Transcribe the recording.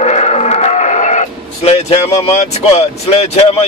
Sledgehammer Mod Squad, Sledgehammer.